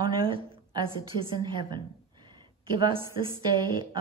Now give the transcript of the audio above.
On earth as it is in heaven. Give us this day